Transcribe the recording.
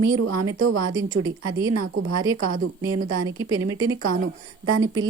మీరు ఆమెతో వాదించుడి, అది నాకు భార్య కాదు, నేను దానికి పెనిమిటిని కాను. దాని పిల్లలు.